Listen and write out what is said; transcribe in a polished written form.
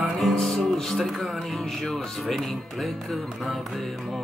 Ani în sus, 3 ani în jos, venim, plecăm, n-avem.